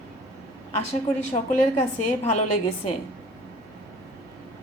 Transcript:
আশা করি সকলের কাছে ভালো লেগেছে।